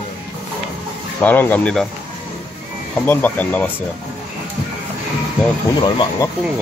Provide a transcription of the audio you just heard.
10,000원 갑니다. 한 번밖에 안 남았어요. 내가 돈을 얼마 안 갖고 온 거.